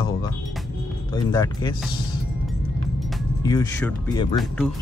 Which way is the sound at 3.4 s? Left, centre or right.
Centre.